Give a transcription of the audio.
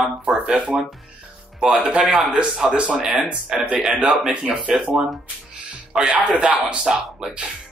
for a fifth one. But depending on this, how this one ends, and if they end up making a fifth one, okay, after that one, stop. Like,